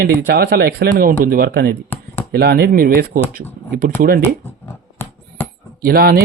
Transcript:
ఇది చాలా చాలా ఎక్సలెంట్గా ఉంటుంది వర్క్ అనేది. ఇలా అనేది మీరు వేసుకోవచ్చు. ఇప్పుడు చూడండి, ఇలా అనేది.